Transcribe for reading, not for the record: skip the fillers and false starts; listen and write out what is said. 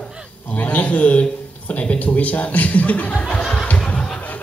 อ๋อ นี่คือคนไหนเป็น True Vision?